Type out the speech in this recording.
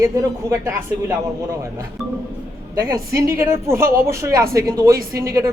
এদেরও খুব একটা আছে বলে আমার মনে হয় না। দেখেন, সিন্ডিকেটের প্রভাব অবশ্যই আছে, কিন্তু ওই সিন্ডিকেটের